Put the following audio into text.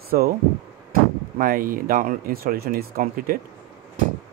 So my download installation is completed.